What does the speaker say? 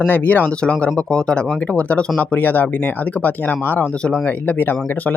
உடனே வீரா வந்து சொல்லுவாங்க ரொம்ப கோவத்தோட, உங்ககிட்ட ஒரு தடவை சொன்னா புரியாதா அப்படின்னு. அதுக்கு பார்த்தீங்கன்னா மாறா வந்து சொல்லுவாங்க, இல்லை வீரா உங்ககிட்ட சொல்ல.